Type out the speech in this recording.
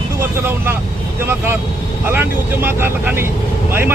ముందు వరుసలో ఉన్న ఉద్యమకారులు. అలాంటి ఉద్యమకారులు కానీ.